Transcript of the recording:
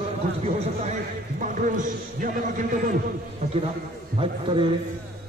कुछ भी हो सकता है। मांडरूस ᱧᱟᱢ ᱠᱤᱱᱛᱩ ᱵᱚᱞ ᱟᱹᱠᱤᱱᱟᱜ ᱦᱟᱛ ᱨᱮ।